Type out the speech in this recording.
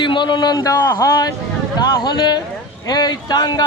মনোনয়ন দেওয়া হয় তাহলে এই টাঙ্গাইল।